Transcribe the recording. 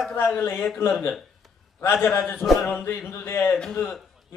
இயக்குநர்கள் ராஜராஜ சோழன் வந்து இந்து.